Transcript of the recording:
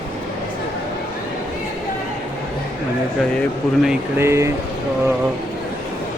म्हणजे काय हे पूर्ण इकडे.